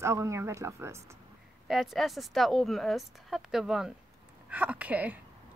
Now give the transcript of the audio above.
Auch irgendwie ein Wettlauf ist. Wer als erstes da oben ist, hat gewonnen. Okay.